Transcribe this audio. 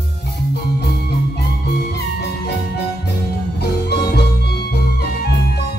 (no speech)